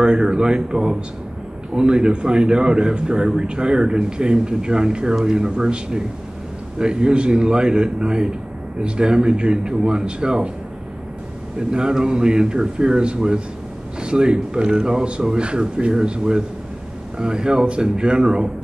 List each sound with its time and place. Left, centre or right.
0.0 s a man's voice: right
11.7 s a man's voice: centre